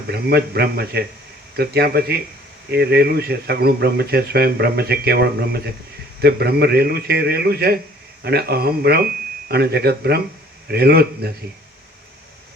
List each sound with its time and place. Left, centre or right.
0.1 s speech: right